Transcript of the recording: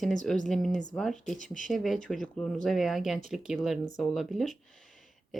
Özleminiz var geçmişe ve çocukluğunuza veya gençlik yıllarınıza olabilir.